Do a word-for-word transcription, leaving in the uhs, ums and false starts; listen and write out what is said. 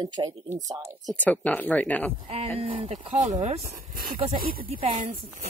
Concentrated inside. Let's hope not right now. And the colors, because it depends.